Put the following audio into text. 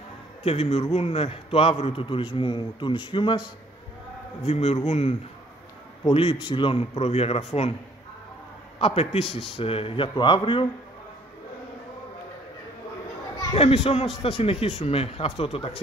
Και δημιουργούν το αύριο του τουρισμού του νησιού μας, δημιουργούν πολύ υψηλών προδιαγραφών απαιτήσεις για το αύριο. Εμείς όμως θα συνεχίσουμε αυτό το ταξίδι.